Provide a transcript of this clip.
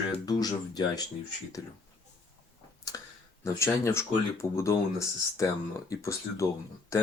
Я дуже вдячний вчителю. Навчання в школі побудоване системно і послідовно.